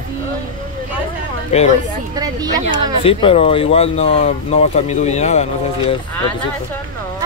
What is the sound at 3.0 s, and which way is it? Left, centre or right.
Speech, left.